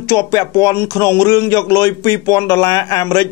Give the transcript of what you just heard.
ជាប់ពាក់ព័ន្ធក្នុងរឿងយកលុយ2000ដុល្លារអាមេរិក។